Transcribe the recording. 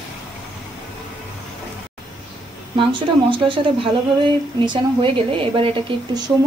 মাংসটা মশলার সাথে ভালোভাবে মেশানো হয়ে গেলে এবার এটাকে একটু সময়